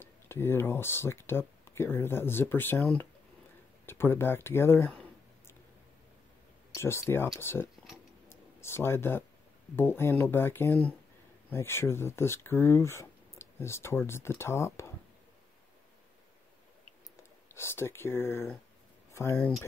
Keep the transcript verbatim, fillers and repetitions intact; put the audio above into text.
To get it all slicked up, get rid of that zipper sound. To put it back together, just the opposite. Slide that bolt handle back in. Make sure that this groove is towards the top. Stick your firing pin.